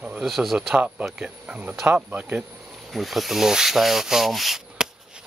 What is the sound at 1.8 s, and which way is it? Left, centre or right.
Speech, right.